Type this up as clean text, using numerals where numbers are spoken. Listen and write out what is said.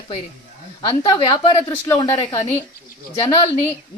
అంతా వ్యాపార దృష్టిలో ఉండారే కానీ జనాల్ని.